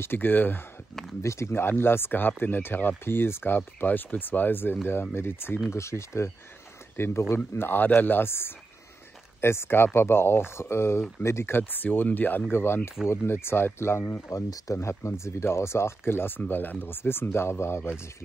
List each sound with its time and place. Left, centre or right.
0.0 s speech: left
1.2 s speech: left
5.7 s speech: left
7.3 s speech: left
12.5 s speech: left
14.3 s speech: left